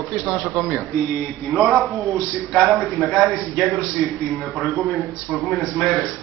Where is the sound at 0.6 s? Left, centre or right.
Centre.